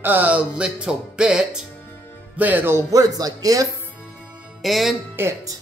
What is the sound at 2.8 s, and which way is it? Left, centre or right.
Speech, right.